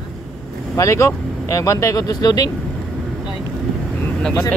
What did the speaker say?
Balik ko. Eh, nagbantay ko to loading. Nagbantay.